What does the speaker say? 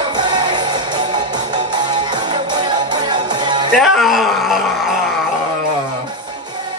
Yeah.